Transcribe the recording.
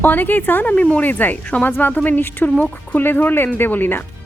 অনেকেই চান আমি মরে যাই, সমাজ মাধ্যমে নিষ্ঠুর মুখ খুলে ধরলেন দেবলীনা।